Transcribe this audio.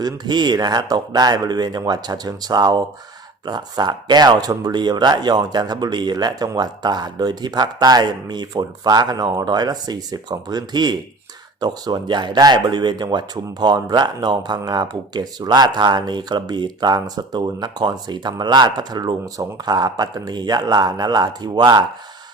พื้นที่นะฮะตกได้บริเวณจังหวัดฉะเชิงเทรา สระแก้วชลบุรีระยองจันทบุรี และจังหวัดตราดโดยที่ภาคใต้มีฝนฟ้าคะนอง40%ของพื้นที่ ตกส่วนใหญ่ได้บริเวณจังหวัดชุมพรระนองพังงาภูเก็ตสุราษฎร์ธานีกระบี่ตรังสตูลนครศรีธรรมราชพัทลุงสงขลาปัตตานียะลานราธิวาส